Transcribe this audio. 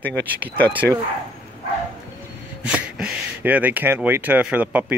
Tengo chiquita too. Yeah, they can't wait for the puppy.